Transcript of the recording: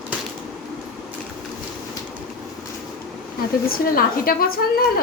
এত কিছু লাঠিটা পছন্দ হলো।